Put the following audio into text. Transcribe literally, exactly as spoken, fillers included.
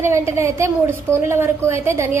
వెంటనే అయితే మూడు స్పూన్ల వరకు అయితే ధనియా.